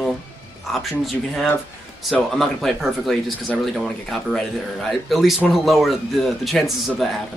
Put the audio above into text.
Options you can have. So I'm not going to play it perfectly just because I really don't want to get copyrighted, or I at least want to lower the chances of that happening.